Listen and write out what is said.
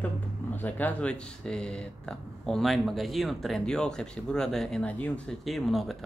Заказывать там, онлайн-магазинов, Trendyol, Hepsiburada, N11 и много там.